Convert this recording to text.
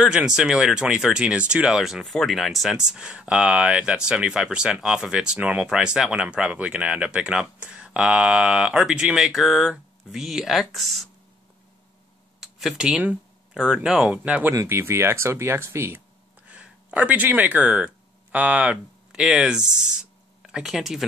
Surgeon Simulator 2013 is $2.49. That's 75% off of its normal price. That one I'm probably going to end up picking up. RPG Maker VX 15? Or no, that wouldn't be VX, that would be XV. RPG Maker is... I can't even